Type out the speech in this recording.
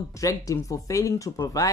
Dragged him for failing to provide.